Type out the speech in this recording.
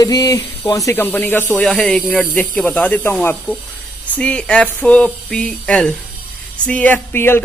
भी कौन सी कंपनी का सोया है, एक मिनट देख के बता देता हूं आपको। CFPL।